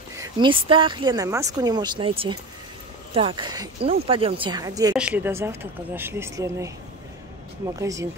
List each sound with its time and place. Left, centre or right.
0.2 s speech: centre
7.8 s speech: centre